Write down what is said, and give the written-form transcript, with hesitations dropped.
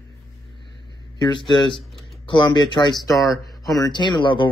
Here's the Columbia TriStar Home Entertainment logo.